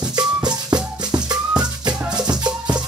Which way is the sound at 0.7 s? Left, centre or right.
Right.